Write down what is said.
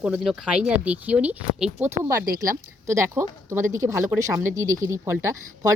কোনোদিনও খাইনি আর দেখিও নি, এই প্রথমবার দেখলাম। তো দেখো তোমাদের দিকে ভালো করে সামনে দিয়ে দেখিয়ে দিই ফলটা।